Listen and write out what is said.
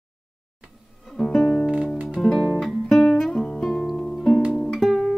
(no speech)